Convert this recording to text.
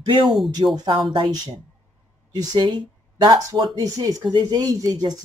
Build your foundation. You see, that's what this is, because it's easy just